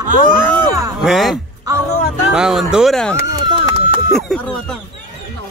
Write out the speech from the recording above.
¿Eh? A Honduras.